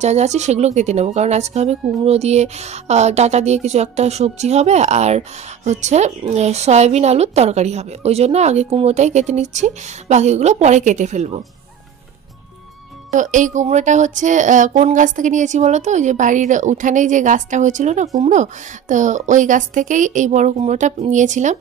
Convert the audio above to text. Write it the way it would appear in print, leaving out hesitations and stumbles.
যা যা আছে সেগুলো কেটে নেবো, কারণ আজকে হবে কুমড়ো দিয়ে ডাঁটা দিয়ে কিছু একটা সবজি হবে, আর হচ্ছে সয়াবিন আলুর তরকারি হবে। ওই জন্য আগে কুমড়োটাই কেটে নিচ্ছি, বাকিগুলো পরে কেটে ফেলবো। তো এই কুমড়োটা হচ্ছে কোন গাছ থেকে নিয়েছি বলো তো? ওই যে বাড়ির উঠানেই যে গাছটা হয়েছিল না কুমড়ো, তো ওই গাছ থেকেই এই বড় কুমড়োটা নিয়েছিলাম।